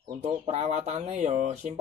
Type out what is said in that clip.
Untuk perawatannya ya simpel.